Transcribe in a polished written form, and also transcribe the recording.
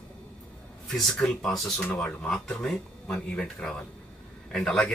Physical passes ఉన్న వాళ్ళు మాత్రమే మన ఈవెంట్కి రావాలి. అండ్ అలాగే.